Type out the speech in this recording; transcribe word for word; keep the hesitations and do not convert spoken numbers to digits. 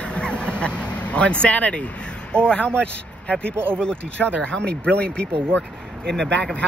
On sanity? Or how much have people overlooked each other? How many brilliant people work in the back of house?